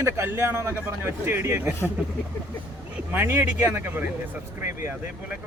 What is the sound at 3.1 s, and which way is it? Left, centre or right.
Speech, right.